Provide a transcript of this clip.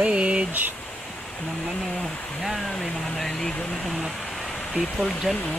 Bridge ng ano, yan, may mga naliligo na mga people dyan, oh.